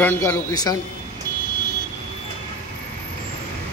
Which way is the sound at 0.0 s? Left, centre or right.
Centre.